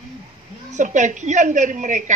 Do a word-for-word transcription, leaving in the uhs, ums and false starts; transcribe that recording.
Sebagian dari mereka.